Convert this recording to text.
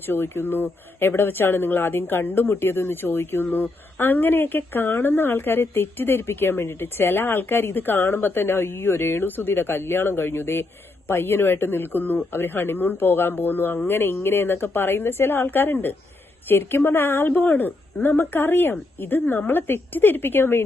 ചോദിക്കുന്നു, എവിടെ വെച്ചാണ് നിങ്ങൾ ആദ്യം കണ്ടുമുട്ടിയതെന്ന് ചോദിക്കുന്നു. അങ്ങനെയൊക്കെ കാണുന്ന ആൾക്കാരെ തെറ്റിദ്ധരിപ്പിക്കാൻ വേണ്ടിയിട്ട് ചില ആൾക്കാർ ഇത് കാണുമ്പോ തന്നെ അയ്യോ രേണുസുധിയുടെ കല്യാണം കഴിഞ്ഞു, ദേ പയ്യനുമായിട്ട് നിൽക്കുന്നു, അവർ ഹണിമൂൺ പോകാൻ പോകുന്നു, അങ്ങനെ ഇങ്ങനെ എന്നൊക്കെ പറയുന്ന ചില ആൾക്കാരുണ്ട്. ശരിക്കും പറഞ്ഞ ആൽബമാണ്, നമുക്കറിയാം ഇത് നമ്മളെ തെറ്റിദ്ധരിപ്പിക്കാൻ വേണ്ടി.